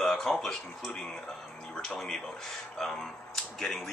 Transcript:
Accomplished, including you were telling me about getting